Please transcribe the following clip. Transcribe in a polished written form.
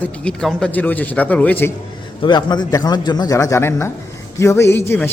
Ticket counter যে রয়েছে সেটা তো রয়েছেই, তবে আপনাদের দেখানোর জন্য যারা জানেন না কীভাবে এই যে।